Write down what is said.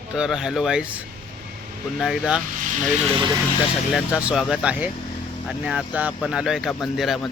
तर हॅलो गाईस, पुन्हा एकदा नवीन व्हिडिओमध्ये तुमच्या सगळ्यांचा स्वागत आहे. आणि आता आपण आलो एका मंदिरामध्ये.